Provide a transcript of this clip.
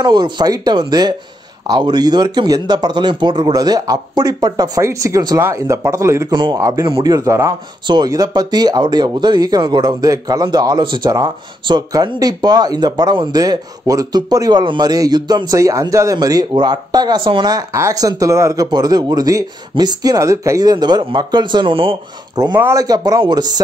ஒரு ஃபைட்டை வந்து அவர் இது வரைக்கும் எந்த படத்துலையும் போட்டுறக்கூடாது, அப்படிப்பட்ட ஃபைட் சீக்வன்ஸ்லாம் இந்த படத்தில் இருக்கணும் அப்படின்னு முடிவெடுத்தாராம். ஸோ இதை பற்றி அவருடைய உதவி இயக்குநர் கூட வந்து கலந்து ஆலோசிச்சாராம். ஸோ கண்டிப்பாக இந்த படம் வந்து ஒரு துப்பறிவாளர் மாதிரி, யுத்தம் செய் அஞ்சாதே மாதிரி ஒரு அட்டகாசமான ஆக்ஷன் த்ரில்லராக இருக்க போகிறது உறுதி. மிஸ்கின் அது கைதேர்ந்தவர். மக்கள் செல்வனும் ரொம்ப நாளைக்கு அப்புறம் ஒரு